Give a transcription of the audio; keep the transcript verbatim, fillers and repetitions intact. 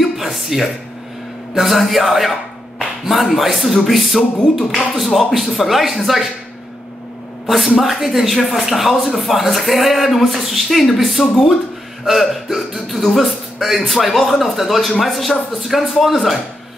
Passiert? Dann sagen die, ja, ja, Mann, weißt du, du bist so gut, du brauchst das überhaupt nicht zu vergleichen. Dann sag ich, was macht ihr denn? Ich wäre fast nach Hause gefahren. Dann sagt er, ja, ja, du musst das verstehen, du bist so gut. Äh, du, du, du wirst in zwei Wochen auf der deutschen Meisterschaft, wirst du ganz vorne sein.